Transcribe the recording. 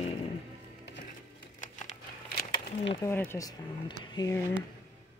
Oh, look at what I just found here.